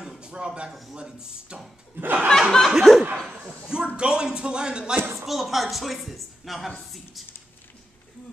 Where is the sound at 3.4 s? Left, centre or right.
Centre.